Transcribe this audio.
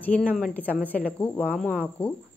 అజీర్ణం వంటి సమస్యలకు వాము ఆకు.